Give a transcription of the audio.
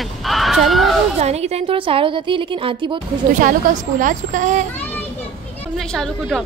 शालू हर रोज जाने के टाइम थोड़ा सैड हो जाती है, लेकिन आती बहुत खुश होती है। तो शालू का स्कूल आ चुका है। हमने शालू को ड्रॉप।